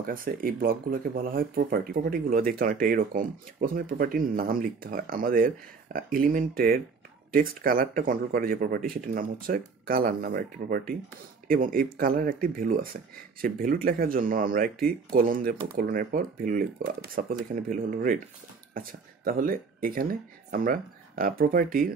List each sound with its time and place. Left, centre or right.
0.0 s speech: right